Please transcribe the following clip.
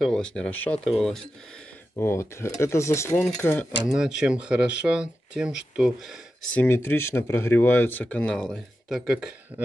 Не расшатывалась. Вот. Эта заслонка, она чем хороша? Тем, что симметрично прогреваются каналы. Так как